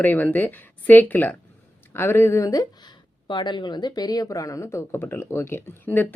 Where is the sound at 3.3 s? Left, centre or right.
Left.